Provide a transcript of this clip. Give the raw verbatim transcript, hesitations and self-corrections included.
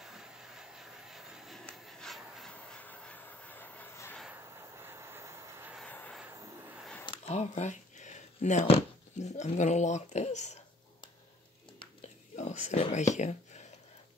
All right. Now, I'm gonna lock this. I'll set it right here.